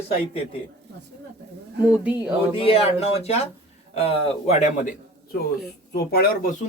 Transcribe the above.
साहित्य ते. मोदी. मोदी या आडनावाच्या वाड्यामध्ये चोपाळ्यावर बसून.